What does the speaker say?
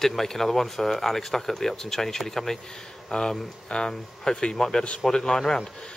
Did make another one for Alex Duck at the Upton Cheyney Chili Company. Hopefully you might be able to spot it lying around.